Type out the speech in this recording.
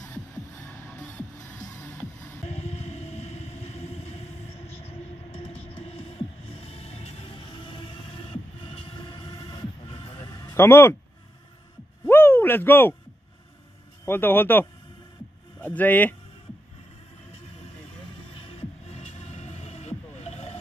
Come on. Woo, let's go. Hold on, hold on. Fazei.